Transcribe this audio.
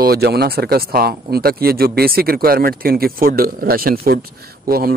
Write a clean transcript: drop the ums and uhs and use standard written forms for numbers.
Jamuna circus था, उन तक ये जो बेसिक रिक्वायरमेंट थी उनकी food, ration food, वो हम।